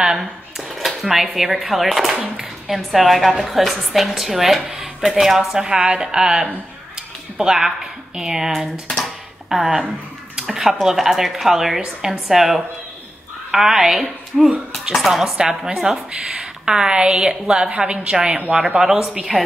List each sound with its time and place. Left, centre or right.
0.0 s dishes: centre
0.7 s a woman's voice: centre
5.6 s a woman's voice: right
9.5 s a sound: centre
10.5 s a woman's voice: centre